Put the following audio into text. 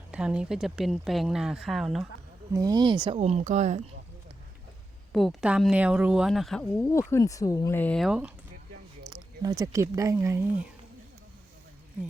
ทางนี้ก็จะเป็นแปลงนาข้าวเนาะนี่ชะอมก็ ปลูกตามแนวรั้วนะคะอู้ขึ้นสูงแล้ว เราจะเก็บได้ไง นี่